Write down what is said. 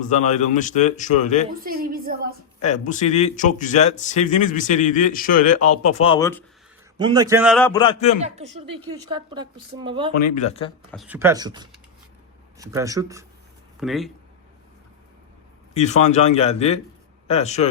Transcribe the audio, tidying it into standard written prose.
Ayrılmıştı. Şöyle. Bu seri bize var. Evet, bu seri çok güzel. Sevdiğimiz bir seriydi. Şöyle Alpa Power. Bunu da kenara bıraktım. Bir dakika, şurada 2-3 kart bırakmışsın baba. O ne? Bir dakika. Ha, süper şut. Süper şut. Bu ne? İrfan Can geldi. Evet, şöyle.